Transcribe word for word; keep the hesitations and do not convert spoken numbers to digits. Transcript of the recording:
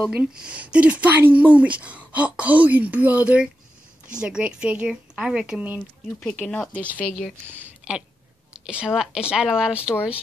Hogan, the defining moments, Hulk Hogan, brother. This is a great figure. I recommend you picking up this figure. At it's a lot, it's at a lot of stores.